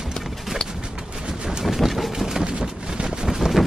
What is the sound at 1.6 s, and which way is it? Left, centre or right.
Vehicle, centre.